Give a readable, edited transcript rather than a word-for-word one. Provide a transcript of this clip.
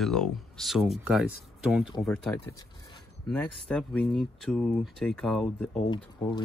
Low. So guys, don't overtight it. Next step, we need to take out the old O-ring.